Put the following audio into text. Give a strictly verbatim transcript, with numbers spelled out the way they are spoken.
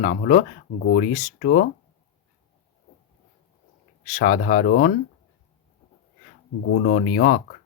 নাম হলো গরিষ্ঠ সাধারণ গুণনীয়ক।